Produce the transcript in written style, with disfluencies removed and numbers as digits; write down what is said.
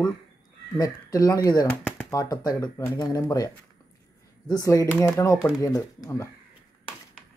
Full മെറ്റലിലാണ് ചെയ്തേക്കണം, പാട്ടത്തകിട് വേണമെങ്കിൽ അങ്ങനെയും പറയാം. ഇത് സ്ലൈഡിങ് ആയിട്ടാണ് ഓപ്പൺ ചെയ്യേണ്ടത്. കണ്ടോ?